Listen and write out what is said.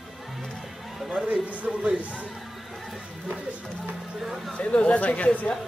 Ömer Bey, biz de buradayız. Seni de özel çekeceğiz ya.